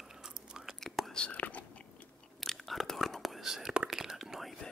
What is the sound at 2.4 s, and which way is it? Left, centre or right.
Whispering, centre.